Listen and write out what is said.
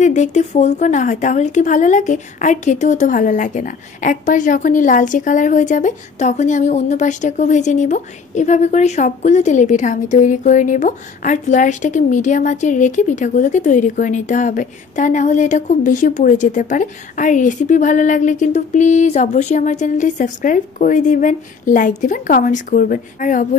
দেখতে ফুলকো না হয় তাহলে কি ভালো লাগে? আর খেতেও তো ভালো লাগে না। এক পাশ যখনই লালচে কালার হয়ে যাবে তখনই আমি অন্য পাশটাকেও ভেজে নিব। এভাবে করে সবগুলো তেলের পিঠা আমি তৈরি করে নেব। আর চুলার আঁচটাকে মিডিয়াম আঁচে রেখে পিঠাগুলোকে তৈরি করে নিতে হবে, তা না হলে এটা খুব বেশি পুড়ে যেতে পারে। আর রেসিপি ভালো লাগলে কিন্তু প্লিজ অবশ্যই আমার চ্যানেলটি সাবস্ক্রাইব করে দিবেন, লাইক দিবেন, কমেন্টস করবেন। আর অবশ্যই।